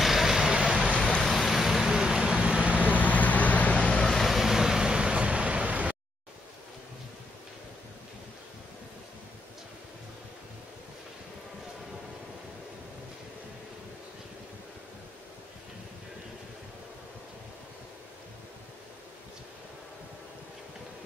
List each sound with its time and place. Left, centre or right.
0.0 s vehicle: centre
0.6 s vehicle: centre
1.2 s vehicle: centre; by 2.9 s right
2.9 s vehicle: left
4.0 s vehicle: centre; by 5.9 s right